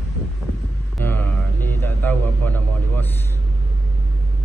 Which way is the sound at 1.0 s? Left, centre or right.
Centre.